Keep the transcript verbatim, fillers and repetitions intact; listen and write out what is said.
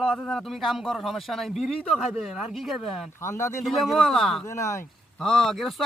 আছে না, তুমি কাম করো, সমস্যা নাই। বিড়ি তো খাইবেন, আর কি খাইবেন? ঠান্ডা দিন। কিলে মোয়ালা। নাই। হ্যাঁ, গৃহস্থ।